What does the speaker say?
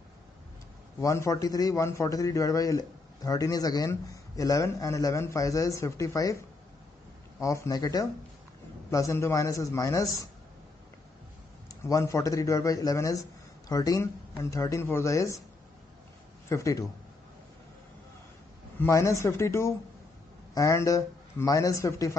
143, 143 divided by 13 is again 11, and 11 5 is 55 of negative, plus into minus is minus. 143 divided by 11 is 13, and 13 4 is 52. Minus 52 and minus 55.